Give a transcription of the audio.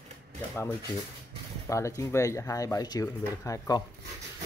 Giá 30 triệu. 309V giá 27 triệu, em về được hai con.